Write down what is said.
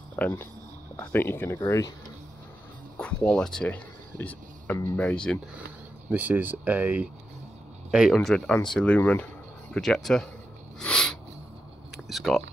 And I think you can agree, quality is amazing. This is a 800 ANSI lumen projector. It's got